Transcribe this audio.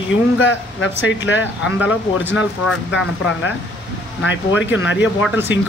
இவங்க வெப்சைட்டில் அந்தளவுக்கு ஒரிஜினல் ப்ராடக்ட் தான் அனுப்புகிறாங்க. நான் இப்போ வரைக்கும் நிறைய பாட்டில்ஸ் இங்கே.